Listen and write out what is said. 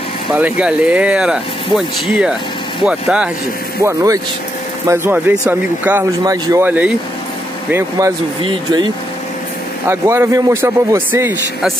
Fala aí, galera, bom dia, boa tarde, boa noite. Mais uma vez, seu amigo Carlos Magioli aí. Venho com mais um vídeo aí. Agora eu venho mostrar pra vocês a